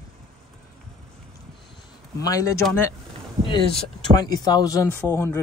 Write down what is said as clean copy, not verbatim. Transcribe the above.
Mileage on it is 20,400.